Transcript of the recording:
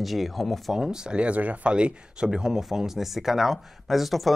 De homophones. Aliás, eu já falei sobre homophones nesse canal, mas eu estou falando